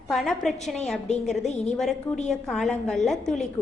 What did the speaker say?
பண பிரச்சனை அப்படிங்கிறது இனி வரக்கூடிய காலங்களில் துளி.